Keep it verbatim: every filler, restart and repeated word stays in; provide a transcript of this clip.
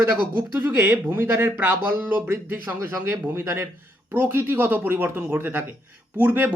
দেখো, গুপ্ত যুগে ভূমিদানের প্রাবল্য বৃদ্ধির সঙ্গে সঙ্গে ভূমিদানের প্রকৃতিগত পরিবর্তন ঘটতে থাকে। পূর্বে।